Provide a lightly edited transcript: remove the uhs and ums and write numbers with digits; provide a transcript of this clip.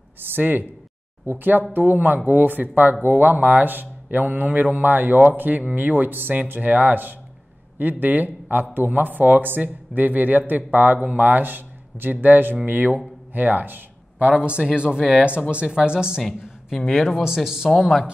C. O que a turma Golf pagou a mais é um número maior que R$ 1.800. E D. A turma Fox deveria ter pago mais de R$ 10.000. Para você resolver essa, você faz assim. Primeiro você soma aqui.